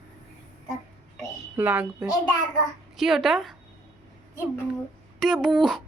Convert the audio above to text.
লাগবে। কি ওটা? তেবু।